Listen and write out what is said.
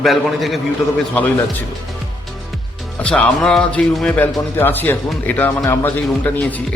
Balcony থেকে ভিউটা তো বেশ ভালোই লাগছিল। আচ্ছা, আমরা যেই রুমে ব্যালকনিতে আছি এখন, এটা মানে আমরা যেই রুমটা নিয়েছি।